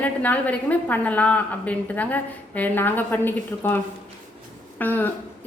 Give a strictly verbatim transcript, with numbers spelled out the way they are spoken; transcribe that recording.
பதினெட்டு நாள் வரைக்குமே பண்ணலாம் அப்படின்ட்டு தாங்க நாங்கள் பண்ணிக்கிட்டு இருக்கோம்.